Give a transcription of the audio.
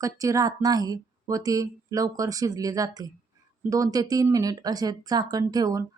कच्ची राहत नाही व ती लवकर शिजली जाते. 2 ते 3 मिनिट असेच झाकण ठेवून.